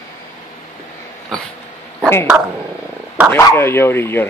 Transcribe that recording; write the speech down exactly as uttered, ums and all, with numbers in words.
Yoda, Yoda, Yoda.